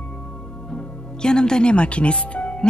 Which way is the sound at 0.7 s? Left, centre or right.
Centre.